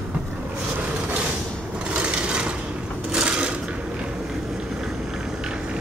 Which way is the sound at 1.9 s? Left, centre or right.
Centre.